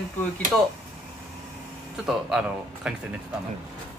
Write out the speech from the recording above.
風機とちょっと換気扇ね、ちょっと。